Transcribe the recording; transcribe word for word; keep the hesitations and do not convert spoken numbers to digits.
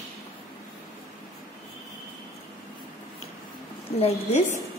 Like this.